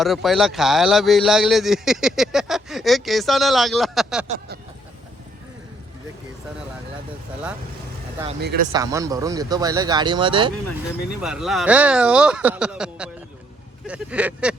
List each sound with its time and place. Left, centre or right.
0.0 s speech: centre
8.4 s speech: right
8.7 s speech: centre
11.2 s speech: centre